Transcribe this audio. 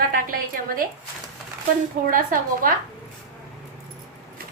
टाकला याच्यामध्ये, पण थोडासा ओवा.